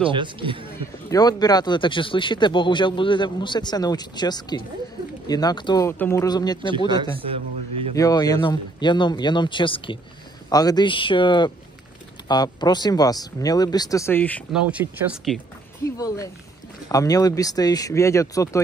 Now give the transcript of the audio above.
Česky. Jo, odběratele, takže slyšíte, bohužel budete muset se naučit česky. Jinak to tomu rozumět nebudete. Se mluví jenom Jo, jenom česky. A když... A prosím vás, měli byste se již naučit česky. Ty vole. A měli byste již vědět, co to.